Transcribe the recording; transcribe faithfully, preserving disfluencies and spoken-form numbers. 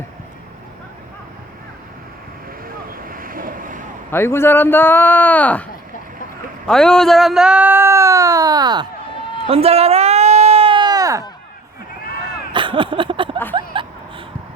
아이고 잘한다. 아유 잘한다. 혼자 가라.